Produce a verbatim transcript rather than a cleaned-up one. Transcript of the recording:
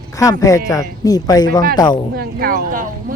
ข้ามแพจากนี่ไปวังเต่า เมืองเก่า